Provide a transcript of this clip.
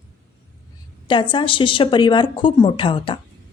त्याचा शिष्यपरिवार खूप मोठा होता.